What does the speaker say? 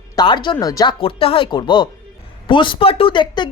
তার জন্য যা করতে হয় করব। পুষ্পা 2 দেখতে।